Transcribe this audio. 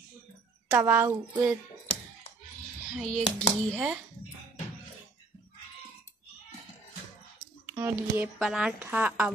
तवा, ये घी है और ये पराठा अब।